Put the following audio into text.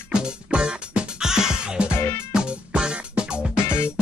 (no speech)